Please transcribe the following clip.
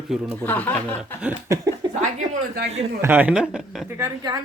फिरून पडतो कॅमेरा. जागेमुळं, जागेमुळं. आहे ना? ते कारण की.